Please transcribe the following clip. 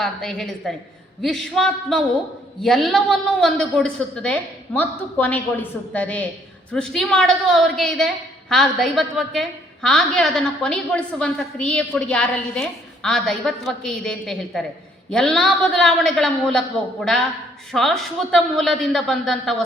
ಅಂತ ಹೇಳಿರ್ತಾರೆ. ವಿಶ್ವಾತ್ಮವು ಎಲ್ಲವನ್ನೂ ಒಂದುಗೂಡಿಸುತ್ತದೆ ಮತ್ತು ಕೊನೆಗೊಳಿಸುತ್ತದೆ. ಸೃಷ್ಟಿ ಮಾಡೋದು ಅವ್ರಿಗೆ ಇದೆ, ಹಾಗೆ ದೈವತ್ವಕ್ಕೆ, ಹಾಗೆ ಅದನ್ನು ಕೊನೆಗೊಳಿಸುವಂಥ ಕ್ರಿಯೆ ಕೂಡ ಯಾರಲ್ಲಿದೆ? ಆ ದೈವತ್ವಕ್ಕೆ ಇದೆ ಅಂತ ಹೇಳ್ತಾರೆ. ಎಲ್ಲ ಬದಲಾವಣೆಗಳ ಮೂಲಕವೂ ಕೂಡ ಶಾಶ್ವತ ಮೂಲದಿಂದ ಬಂದಂಥ.